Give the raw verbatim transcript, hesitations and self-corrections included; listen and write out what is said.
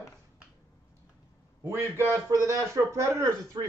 We've got for the Nashville Predators a three.